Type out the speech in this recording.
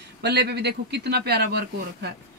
पल्ले पे भी देखो कितना प्यारा वर्क हो रखा है।